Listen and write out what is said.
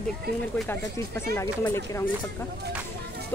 देखती हूँ, मेरे को एक आधा चीज़ पसंद आ गई तो मैं लेकर आऊँगी पक्का।